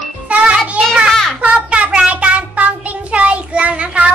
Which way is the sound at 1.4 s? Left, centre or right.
Right.